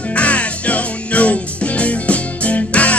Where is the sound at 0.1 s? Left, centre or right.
Left.